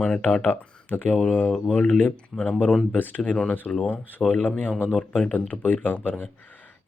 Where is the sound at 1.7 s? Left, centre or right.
Centre.